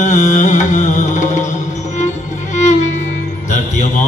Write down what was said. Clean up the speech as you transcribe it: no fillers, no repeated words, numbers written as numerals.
Dard yomon.